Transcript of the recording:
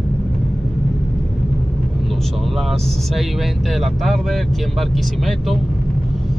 Cuando son las 6:20 de la tarde aquí en Barquisimeto.